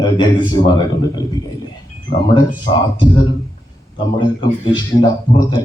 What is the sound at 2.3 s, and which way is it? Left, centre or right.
Speech, centre.